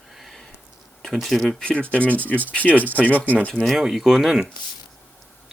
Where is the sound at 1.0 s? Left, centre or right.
Centre.